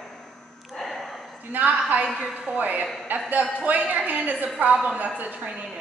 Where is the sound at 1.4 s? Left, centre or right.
Right.